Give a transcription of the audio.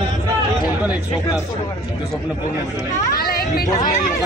बोलतो ना, एक स्वप्न असतं, ते स्वप्न पूर्ण होतं. बिग बॉसमध्ये.